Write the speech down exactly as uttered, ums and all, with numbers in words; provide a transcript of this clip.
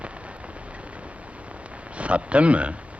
Sattın mı?